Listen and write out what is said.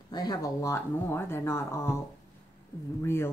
I have a lot more. They're not all real.